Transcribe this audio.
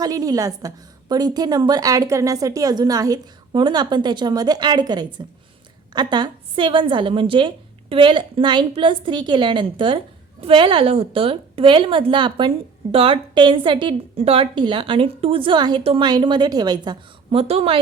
खाली लिहिला असता, पण इथे नंबर ॲड करण्यासाठी अजून आहेत, म्हणून आपण त्याच्यामध्ये ॲड करायचं. आता 7 झालं, म्हणजे 12, 9 प्लस 3 केल्यानंतर 12 आलं होतं. 12मधला आपण डॉट 10साठी डॉट दिला आणि 2 जो आहे तो माइंडमध्ये ठेवायचा. मग तो माइंड.